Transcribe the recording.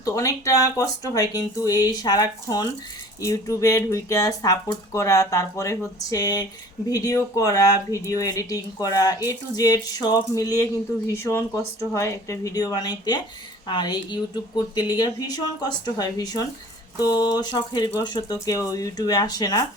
তো অনেকটা কষ্ট হয় কিন্তু এই সারাক্ষণ ইউটিউবে ঢুইকা সাপোর্ট করা, তারপরে হচ্ছে ভিডিও করা, ভিডিও এডিটিং করা, A to Z সব মিলিয়ে কিন্তু ভীষণ কষ্ট হয় একটা ভিডিও বানাইতে। আর এই ইউটিউব করতে লিগে ভীষণ কষ্ট হয়, ভীষণ। তো শখের বশত কেউ ইউটিউবে আসে না।